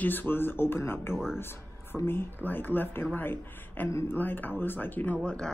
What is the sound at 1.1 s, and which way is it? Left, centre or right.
Speech, centre.